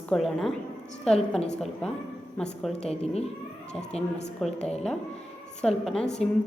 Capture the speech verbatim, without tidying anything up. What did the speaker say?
ಮಸ್ಕೊಳ್ಳೋಣ. ಸ್ವಲ್ಪನೇ ಸ್ವಲ್ಪ ಮಸ್ಕೊಳ್ತಾ ಇದ್ದೀನಿ, ಜಾಸ್ತಿ ಏನು ಮಸ್ಕೊಳ್ತಾ ಇಲ್ಲ. ಸ್ವಲ್ಪನ ಸಿಂಪಲ್.